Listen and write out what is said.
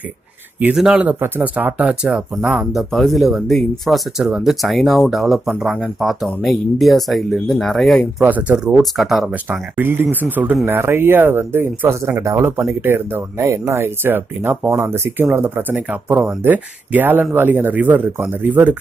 எதனால இந்த பிரச்சனை ஸ்டார்ட் ஆச்சு அப்படின்னா, அந்த பகுதியில் வந்து இன்ஃப்ராஸ்ட்ரக்சர் வந்து சைனாவும் டெவலப் பண்றாங்கன்னு பார்த்த உடனே இந்தியா சைட்ல இருந்து நிறைய இன்ஃப்ராஸ்ட்ரக்சர் ரோட்ஸ் கட்ட ஆரம்பிச்சிட்டாங்க. பில்டிங்ஸ்னு சொல்லிட்டு நிறைய வந்து இன்ஃப்ராஸ்ட்ரக்சர் அங்கே டெவலப் பண்ணிக்கிட்டே இருந்த உடனே என்ன ஆயிடுச்சு அப்படின்னா, போன அந்த சிக்கிம்ல இருந்த பிரச்சனைக்கு அப்புறம் வந்து கேலன் வாலி அந்த ரிவர் இருக்கும். அந்த ரிவருக்கு